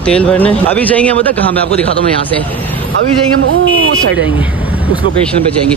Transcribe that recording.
तेल भरने। अभी जाएंगे, पता कहाँ, मैं आपको दिखाता हूँ। मैं यहाँ से अभी जाएंगे, हम उस साइड जाएंगे, उस लोकेशन पे जाएंगे।